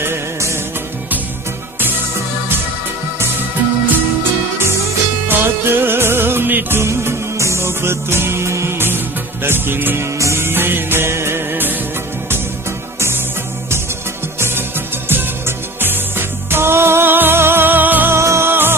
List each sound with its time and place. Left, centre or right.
0.0 s music of bollywood: right
5.3 s music: right
6.8 s music: right
8.7 s music: right
10.1 s music: right
10.4 s music: right
15.0 s music: right
18.1 s music: right
18.5 s music: right